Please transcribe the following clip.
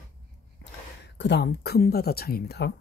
그 다음 큰 바다창입니다.